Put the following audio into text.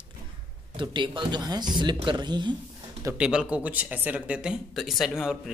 तो टेबल जो है स्लिप कर रही है, तो टेबल को कुछ ऐसे रख देते हैं। तो इस साइड में और।